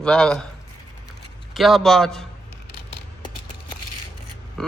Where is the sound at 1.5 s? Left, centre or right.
Centre.